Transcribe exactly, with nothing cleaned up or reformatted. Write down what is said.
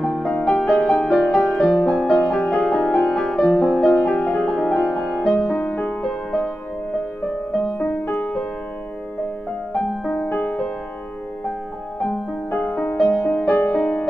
(no speech)